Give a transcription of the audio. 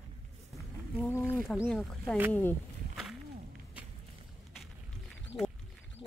오, 당귀가 크다잉.